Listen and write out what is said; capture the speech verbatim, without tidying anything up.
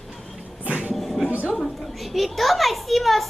Відома? Відома всім.